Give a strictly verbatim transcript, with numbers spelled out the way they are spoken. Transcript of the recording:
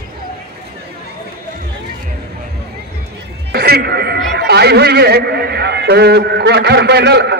आई हुई है तो क्वार्टर फाइनल।